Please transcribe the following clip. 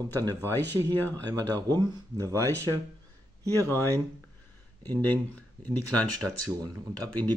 Kommt dann eine Weiche hier, einmal da rum, eine Weiche hier rein in die Kleinstation und ab in die